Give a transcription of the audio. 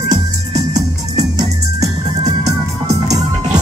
(no speech)